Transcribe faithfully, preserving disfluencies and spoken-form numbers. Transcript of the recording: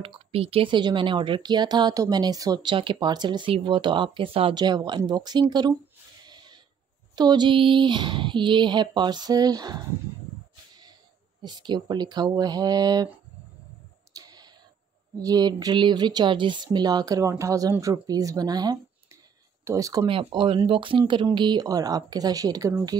पीके से जो मैंने ऑर्डर किया था, तो मैंने सोचा कि पार्सल रिसीव हुआ तो आपके साथ जो है वो अनबॉक्सिंग करूं। तो जी ये है पार्सल, इसके ऊपर लिखा हुआ है ये डिलीवरी चार्जेस मिलाकर one thousand rupees बना है। तो इसको मैं अब अनबॉक्सिंग करूँगी और आपके साथ शेयर करूँगी।